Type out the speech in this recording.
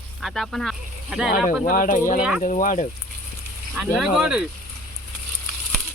आता आपण हा आता ह्याला आपण जरा वाड वाड याला तोडूया. म्हणतात वाड. आणि लय गोड आहे.